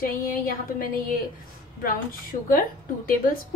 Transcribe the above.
चाहिए। यहाँ पे मैंने ये brown sugar 2 tablespoon.